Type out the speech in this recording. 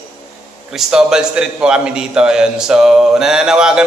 Cristobal Street po kami dito. Ayun. So, nananawagan.